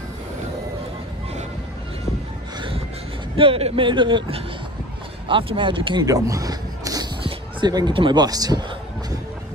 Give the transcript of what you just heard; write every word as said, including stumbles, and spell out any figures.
Yeah, I made it. Off to Magic Kingdom. See if I can get to my bus.